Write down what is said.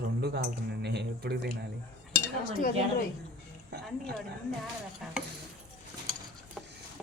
రెండు కాలుతున్నాయి, ఎప్పుడు తినాలి? ఫస్ట్గా తినరోయ్. అన్నీ వాడి ముందు ఆడబెట్టాలి.